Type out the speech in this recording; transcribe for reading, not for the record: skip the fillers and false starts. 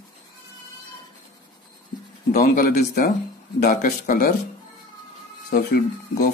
Brown color is the darkest color. So if you go